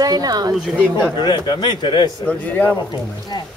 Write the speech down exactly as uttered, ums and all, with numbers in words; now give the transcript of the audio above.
Lo giriamo. A me interessa. Lo giriamo come?